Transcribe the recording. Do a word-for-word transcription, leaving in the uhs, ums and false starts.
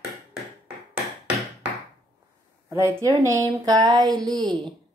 Write your name, Kylie.